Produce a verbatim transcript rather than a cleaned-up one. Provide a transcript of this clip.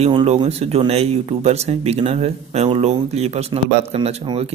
उन लोगों से जो नए यूट्यूबर्स हैं, बिगनर है, मैं उन लोगों के लिए पर्सनल बात करना चाहूँगा कि।